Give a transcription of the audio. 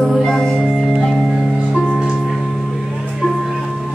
Right.